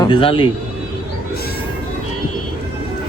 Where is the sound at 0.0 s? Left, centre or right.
Centre.